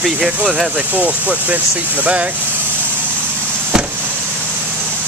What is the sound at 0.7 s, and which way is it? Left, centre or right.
Speech, right.